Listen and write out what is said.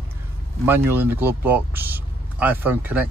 Manual in the glove box, iPhone Connect.